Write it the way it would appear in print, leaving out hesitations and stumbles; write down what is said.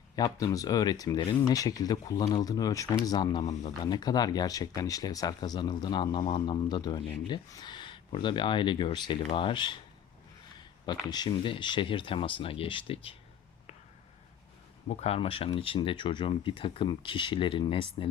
Yaptığımız öğretimlerin ne şekilde kullanıldığını ölçmemiz anlamında da, ne kadar gerçekten işlevsel kazanıldığını anlama anlamında da önemli. Burada bir aile görseli var. Bakın, şimdi şehir temasına geçtik. Bu karmaşanın içinde çocuğun bir takım kişileri, nesneleri